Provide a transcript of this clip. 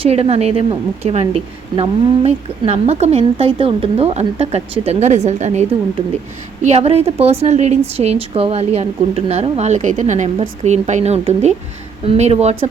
చేయడం అనేది ముఖ్యమండి. నమ్మకం ఎంతైతే ఉంటుందో అంత ఖచ్చితంగా రిజల్ట్ అనేది ఉంటుంది. ఎవరైతే పర్సనల్ రీడింగ్స్ చేయించుకోవాలి అనుకుంటున్నారో వాళ్ళకైతే నా నెంబర్ స్క్రీన్ పైన ఉంటుంది. మీరు వాట్సాప్.